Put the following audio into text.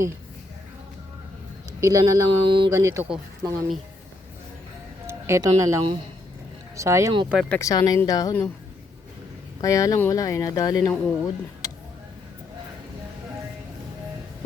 Ilan na lang ang ganito ko, mga mi. Eto na lang. Sayang, oh, perfect sana yung dahon, oh. Kaya lang wala eh, nadali ng uod.